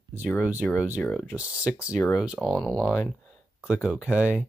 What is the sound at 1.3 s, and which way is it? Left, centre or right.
Speech, centre.